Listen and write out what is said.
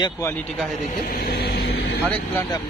Quality का है। देखिए हर एक प्लांट।